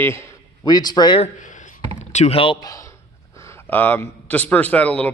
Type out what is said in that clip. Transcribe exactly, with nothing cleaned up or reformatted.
Weed sprayer to help um, disperse that a little.